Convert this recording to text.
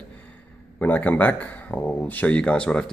When I come back, I'll show you guys what I've